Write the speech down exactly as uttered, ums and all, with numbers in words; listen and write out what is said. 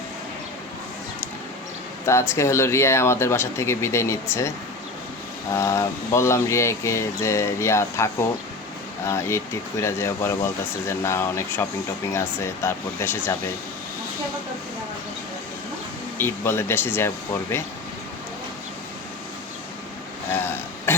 তা আজকে হলো রিয়া আমাদের বাসা থেকে বিদায় নিচ্ছে। বললাম রিয়াকে যে রিয়া থাকো, ঈদ টিদ কইরা যে, পরে বলতেছে যে না, অনেক শপিং টপিং আছে, তারপর দেশে যাবে। ঈদ বলে দেশে যায় করবে।